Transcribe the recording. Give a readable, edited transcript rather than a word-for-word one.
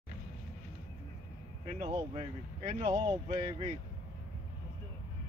In the hole, baby. In the hole, baby. Let's do it.